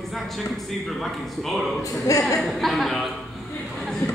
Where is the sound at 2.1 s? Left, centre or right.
Left.